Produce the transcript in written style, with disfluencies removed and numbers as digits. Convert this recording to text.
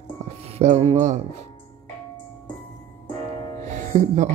I fell in love. No.